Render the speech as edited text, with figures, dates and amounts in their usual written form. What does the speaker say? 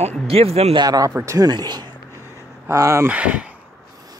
Give them that opportunity.